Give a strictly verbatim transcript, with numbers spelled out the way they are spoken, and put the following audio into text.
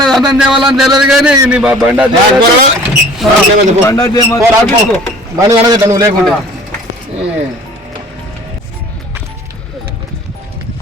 అన్నం తేవాలని తెలియదు కానీ నీ బ- బండ బండ బండి కనదు నువ్వు లేకుంటే. ఏ.